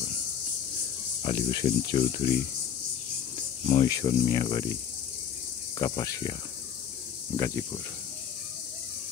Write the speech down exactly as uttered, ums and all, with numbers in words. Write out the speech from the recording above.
Ali Hossain Chowdhury, মহিষন Miabari, Kapasia, Gazipur.